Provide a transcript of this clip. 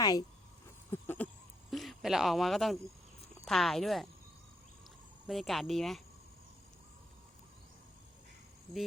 เวลาออกมาก็ต้อง ถ่ายด้วย บรรยากาศดีไหม ดี